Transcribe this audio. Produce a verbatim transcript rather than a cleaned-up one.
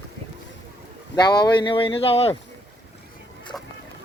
जावा वहिनी, वहिनी जावा.